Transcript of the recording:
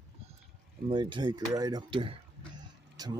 I might take a ride up there tomorrow.